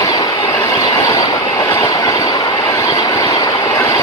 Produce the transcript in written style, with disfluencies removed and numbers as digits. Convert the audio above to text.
(no speech)